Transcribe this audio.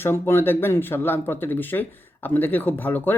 সম্পূর্ণ দেখবেন, ইনশাল্লাহ আমি প্রত্যেকটি বিষয় আপনাদেরকে খুব ভালো করে।